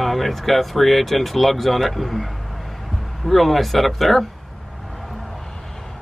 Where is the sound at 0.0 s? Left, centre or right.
Centre.